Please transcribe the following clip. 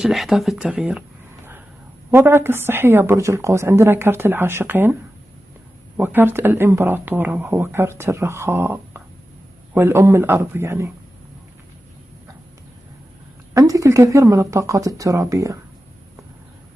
إحداث التغيير. وضعك الصحي يا برج القوس، عندنا كارت العاشقين وكارت الإمبراطورة وهو كارت الرخاء والأم الأرض. يعني عندك الكثير من الطاقات الترابية.